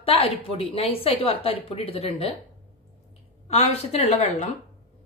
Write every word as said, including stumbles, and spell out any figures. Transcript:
അരിപ്പൊടി, നൈസായിട്ട് വറുത്ത അരിപ്പൊടി എടുത്തിട്ടുണ്ട്. ആവശ്യത്തിനുള്ള വെള്ളം.